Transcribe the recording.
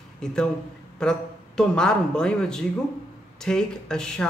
Então, para tomar um banho, eu digo take a shower.